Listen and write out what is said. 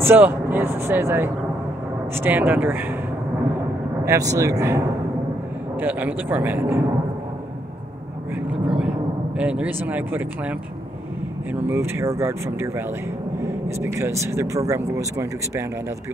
So, needless to say, as I stand under absolute, I mean, look where I'm at. Right, look where I'm at. And the reason I put a clamp and removed AeroGuard from Deer Valley is because their program was going to expand on other people.